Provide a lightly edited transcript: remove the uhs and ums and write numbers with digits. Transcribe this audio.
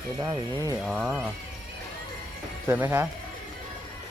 เรด้าอยู่นี่ อ๋อ สวยไหมคะ?